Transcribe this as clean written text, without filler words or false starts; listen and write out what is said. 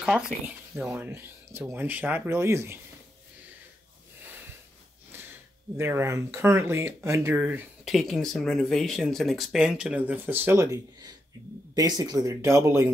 Coffee going. It's a one shot, real easy. They're currently undertaking some renovations and expansion of the facility. Basically, they're doubling.